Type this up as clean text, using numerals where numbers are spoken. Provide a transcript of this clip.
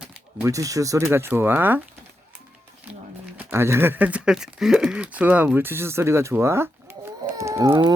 물티슈 소리가 좋아? 아, 수아 물티슈 소리가 좋아? 오.